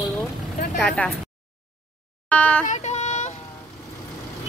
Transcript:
Tata.